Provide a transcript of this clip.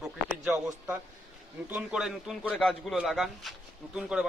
প্রকৃতির যা অবস্থা, নতুন করে নতুন করে গাছগুলো লাগান, নতুন করে।